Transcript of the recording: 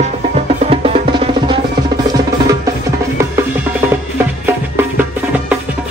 (no speech)